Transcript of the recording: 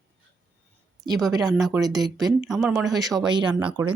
এভাবে রান্না করে দেখবেন, আমার মনে হয় সবাই রান্না করেন।